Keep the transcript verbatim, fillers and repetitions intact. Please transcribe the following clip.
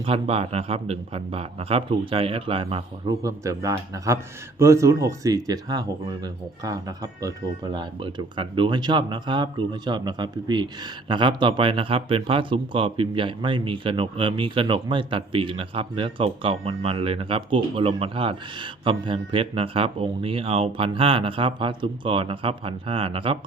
พัน บาทนะครับ หนึ่งพัน บาทนะครับ ถูกใจ add ไลน์มาขอรูปเพิ่มเติมได้นะครับ เบอร์ ศูนย์ หก สี่ เจ็ด ห้า หก หนึ่ง หนึ่ง หก เก้า นะครับ เบอร์โทรเบอร์ไลน์เบอร์เดียวกันดูให้ชอบนะครับ ดูให้ชอบนะครับพี่ๆนะครับ ต่อไปนะครับเป็นพระซุ้มกอพิมพ์ใหญ่ไม่มีกระหนกเออมีกระหนกไม่ตัดปีกนะครับ เนื้อเก่าๆมันๆเลยนะครับกุบรมธาตุกำแพงเพชรนะครับ องค์นี้เอาพันห้านะครับพระซุ้มกอนะครับพันห้านะครับ